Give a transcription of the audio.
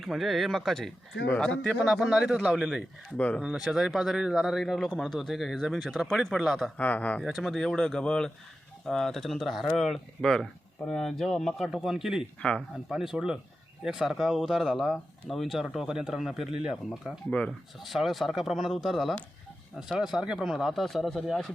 म्हणजे हे मक्काचे. आता ते पण आपण नालीतच लावलेलं आहे. शेजारी पाजारी जाणारे येणारे लोक म्हणत होते की हे जमीन क्षेत्र पडीत पडलं आता, हां हां याच्यामध्ये एवढं गबळ, त्याच्यानंतर हरळ. पण जेव्हा मका टोकन केली आणि पाणी सोडलं, एक सारखा उतार झाला. 9 इंचावर टोकन यंत्रणा पेरलेली आपण मका. सगळ्या सारख्या प्रमाणात उतार झाला आणि सगळ्या सारख्या प्रमाणात आता सरासरी अशी.